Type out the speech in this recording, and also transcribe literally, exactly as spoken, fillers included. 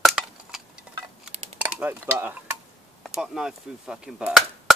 Like butter. Hot knife through fucking butter.